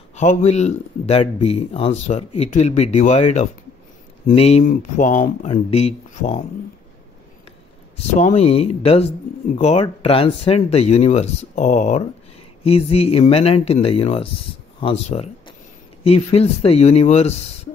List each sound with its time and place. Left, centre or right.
0.1 s speech: left
8.2 s speech: left